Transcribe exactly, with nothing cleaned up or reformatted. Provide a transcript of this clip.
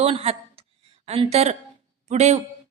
दोन हात अंतर पुढे.